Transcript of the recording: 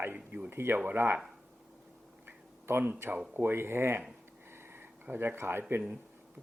อยู่ที่เยาวราช ต้นเฉาก๊วยแห้ง เขาจะขายเป็น